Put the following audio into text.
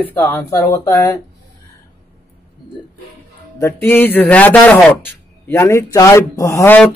इसका आंसर होता है the tea is rather hot, यानी चाय बहुत।